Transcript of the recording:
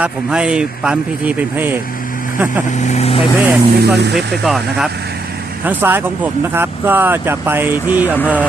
ผมให้ปั๊มพีทีเป็นพระเอก เป็นพระเอกที่ต้นคลิปไปก่อนนะครับ ทางซ้ายของผมนะครับ ก็จะไปที่อำเภอ